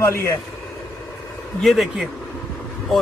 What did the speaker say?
वाली है। ये देखिए।